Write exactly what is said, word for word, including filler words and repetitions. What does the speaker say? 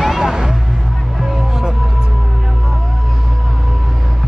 Вон, смотрите.